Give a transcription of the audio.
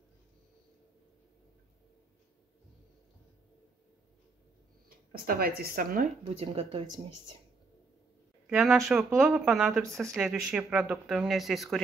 Оставайтесь со мной, будем готовить вместе. Для нашего плова понадобятся следующие продукты. У меня здесь куриная.